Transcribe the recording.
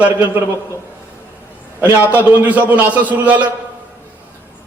तारखेनंतर बघतो. आणि आता 2 दिवसापूर्वी असं सुरू झालं.